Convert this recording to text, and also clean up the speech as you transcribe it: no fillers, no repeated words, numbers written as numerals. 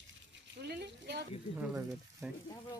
તું લે લે. અલગ જ થાય.